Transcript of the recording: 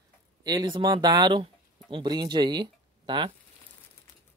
Eles mandaram um brinde aí, tá?